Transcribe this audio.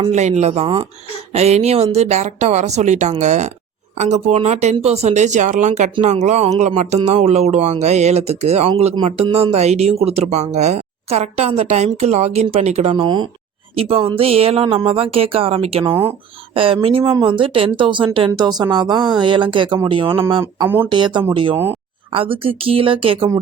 ஆன்லைனில் தான். என்னைய வந்து டேரெக்டாக வர சொல்லிட்டாங்க. அங்கே போனால் 10% யாரெல்லாம் கட்டினாங்களோ அவங்கள மட்டும்தான் உள்ளே விடுவாங்க ஏலத்துக்கு. அவங்களுக்கு மட்டும்தான் அந்த ஐடியும் கொடுத்துருப்பாங்க. கரெக்டாக அந்த டைமுக்கு லாகின் பண்ணிக்கிடணும். இப்போ வந்து ஏலம் நம்ம தான் கேட்க ஆரம்பிக்கணும். மினிமம் வந்து 10,000 10,000ஆக தான் ஏலம் கேட்க முடியும். நம்ம அமௌண்ட் ஏற்ற முடியும். அதுக்கு கீழே கேட்க முடியாது.